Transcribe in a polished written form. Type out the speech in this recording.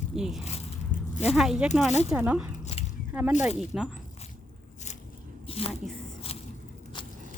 อีก เดี๋ยวหาอีกจักหน่อยเนาะจ้ะเนาะ หามันได้อีกเนาะ หาอีก